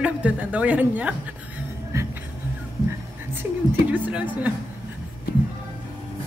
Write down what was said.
다 너였냐? 지금 뒤로 쓰러져.